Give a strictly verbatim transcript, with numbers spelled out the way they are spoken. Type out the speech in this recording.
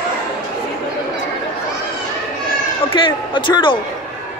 Okay, a turtle.